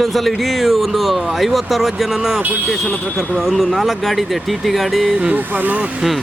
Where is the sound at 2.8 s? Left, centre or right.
Centre.